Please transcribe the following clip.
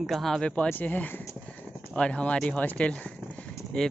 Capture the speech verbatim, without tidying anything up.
कहाँ पे पहुँचे हैं और हमारी हॉस्टल ये।